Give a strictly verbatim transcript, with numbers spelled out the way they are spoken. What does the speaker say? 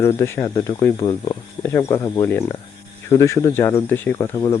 উদ্দেশ্যে এতটুকুই বলবো, এসব কথা বলিয়েন না। শুধু শুধু যার উদ্দেশ্যে এই কথাগুলো।